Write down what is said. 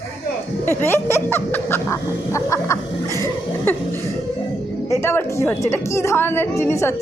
এটা আবার কি হচ্ছে? এটা কি ধরনের জিনিস হচ্ছে?